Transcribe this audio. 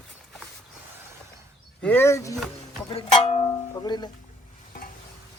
એ જી, પકડી પકડી લે.